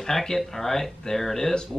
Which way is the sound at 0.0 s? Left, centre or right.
Centre.